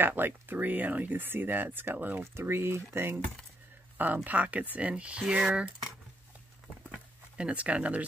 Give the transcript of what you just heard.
Got like three, I don't know if you can see that. It's got little three thing pockets in here. And it's got another